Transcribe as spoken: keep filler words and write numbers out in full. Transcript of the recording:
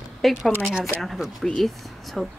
Big problem I have is I don't have a wreath, so